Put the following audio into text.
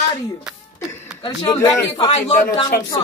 Proud of you. Got a shirt on the back of your car. I love Donald Trump.